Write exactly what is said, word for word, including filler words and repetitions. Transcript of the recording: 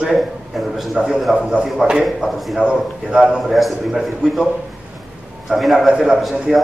En representación de la Fundación Baqué, patrocinador que da el nombre a este primer circuito. También agradecer la presencia.